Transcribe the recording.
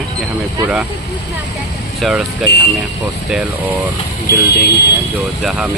यहाँ में पूरा चर्च का यहाँ में हॉस्टल और बिल्डिंग है जो जहाँ में।